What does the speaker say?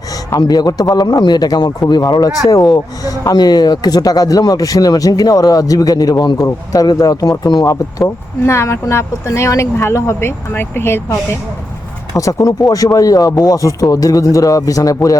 আমি বিয়ে করতে পারলাম না, মেয়েটাকে আমার খুবই ভালো লাগছে, ও আমি কিছু টাকা দিলাম, ও একটা সেলাই মেশিন কিনে ওরা জীবিকা নির্বাহন করুক, তার তোমার কোনো আপত্তি? না, আমার কোনো আপত্তি নেই, অনেক ভালো হবে, আমার একটু হেল্প হবে। আচ্ছা, কোনো প্রবাসী ভাই বউ অসুস্থ, দীর্ঘদিন ধরে বিছানায় পড়ে।